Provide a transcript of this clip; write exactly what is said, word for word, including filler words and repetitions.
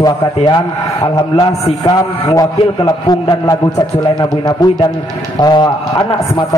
Wakatian. Alhamdulillah sikam mewakil kelepung dan lagu Cak Culai Nabui Nabui dan uh, anak semata.